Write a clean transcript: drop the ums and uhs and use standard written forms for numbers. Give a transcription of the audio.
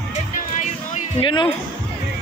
Ganda nga yun, oh. Yun oh.